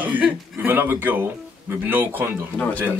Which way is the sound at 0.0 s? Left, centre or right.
Right.